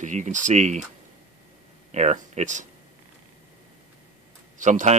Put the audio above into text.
Because you can see there, it's sometimes.